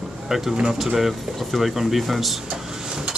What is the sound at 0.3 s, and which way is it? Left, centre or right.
Speech, centre.